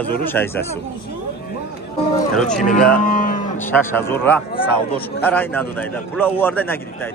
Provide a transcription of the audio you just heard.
1600 сум. Короче, мега 6000 рафт, савдош карай надодайда. Пула оварда нагирифтайда.